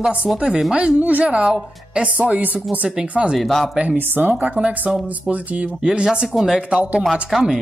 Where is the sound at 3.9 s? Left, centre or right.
Right.